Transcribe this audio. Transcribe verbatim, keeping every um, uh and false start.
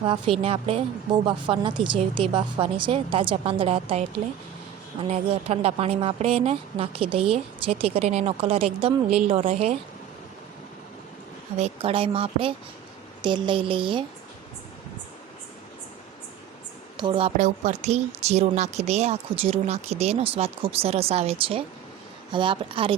બાફીને આપણે બહુ બાફવાની નથી, જેવી તે બાફવાની છે, તાજા પાંદડા હતા એટલે. અને ઠંડા પાણીમાં આપણે એને નાખી દઈએ, જેથી કરીને એનો કલર એકદમ લીલો રહે. હવે એક કડાઈમાં આપણે તેલ લઈ લઈએ. થોડું આપણે ઉપરથી જીરું નાખી દઈએ, આખું જીરું નાખી દઈએ, એનો સ્વાદ ખૂબ સરસ આવે છે. હવે આપણે આ રીતે.